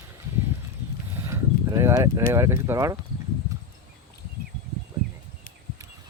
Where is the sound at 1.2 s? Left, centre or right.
Centre.